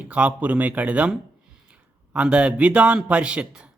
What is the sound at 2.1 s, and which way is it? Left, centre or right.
A man's voice, centre.